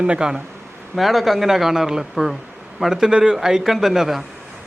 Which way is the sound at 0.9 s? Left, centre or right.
Centre.